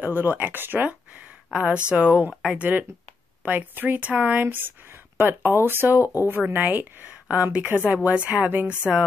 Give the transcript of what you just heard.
A little extra. So I did it like 3 times, but also overnight, because I was having some.